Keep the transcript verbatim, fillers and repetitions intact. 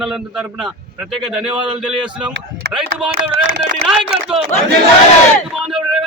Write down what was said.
తరపున ప్రత్యేక ధన్యవాదాలు తెలియజేస్తున్నాము. రైతు బాంధవుడు రేవంత్ రెడ్డి నాయకత్వం! రైతు బాంధవుడు.